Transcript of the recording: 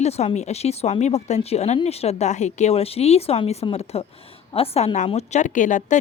स्वामी अशी स्वामी भक्तांची अनन्य श्रद्धा आहे. केवळ श्री स्वामी समर्थ असा नामोच्चार केला तरी.